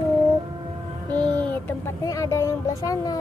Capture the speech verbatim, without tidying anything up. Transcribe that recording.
Nih, tempatnya ada yang belah sana.